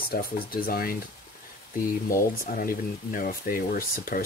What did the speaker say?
Stuff was designed. The molds, I don't even know if they were supposed